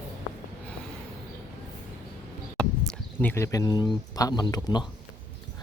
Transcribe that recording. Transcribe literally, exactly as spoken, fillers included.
นี่ก็จะเป็นพระมณฑปเนาะ